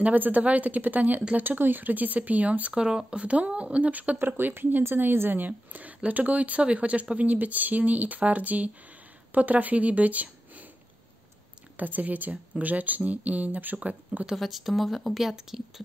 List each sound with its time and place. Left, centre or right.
0.0 s speech: right
2.7 s speech: centre
3.2 s speech: right
4.2 s speech: right
4.8 s a woman's voice: right
5.4 s speech: right
11.7 s speech: right
14.3 s speech: centre